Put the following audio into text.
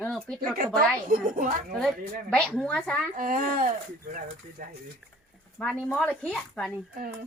ปิดรถก็บ่ได้ ก็เลยแบะหัวซะ เออ ปิดบ่ได้มันปิดได้ บานนี้หมอเลยเครียดบานนี้ เออ